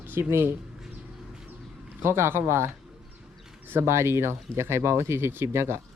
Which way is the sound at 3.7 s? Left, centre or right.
Right.